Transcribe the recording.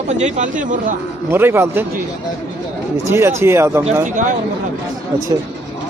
अपन यही पालते हैं मुर्रा। मुर्रा ही पालते हैं जी। ये चीज़ अच्छी है। जर्सी गाय और मुर्रा। अच्छा।